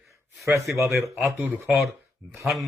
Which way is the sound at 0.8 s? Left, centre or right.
Right.